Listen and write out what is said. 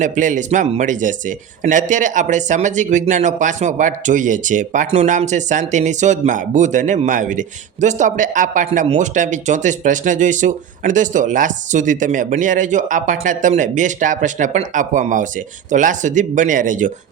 પ્લેલિસ્ટમાં મળી જશે. અને અત્યારે આપણે સામાજિક વિજ્ઞાનનો પાંચમો પાઠ જોઈએ છીએ. પાઠનું નામ છે શાંતિની શોધમાં બુદ્ધ અને મહાવીર. દોસ્તો, આપણે આ પાઠના મોસ્ટ આઈએમપી 34 પ્રશ્ન જોઈશું અને દોસ્તો, લાસ્ટ સુધી તમે બન્યા રહેજો. આ પાઠના તમને બે સ્ટાર પ્રશ્ન પણ આપવામાં આવશે, તો લાસ્ટ સુધી બન્યા રહેજો.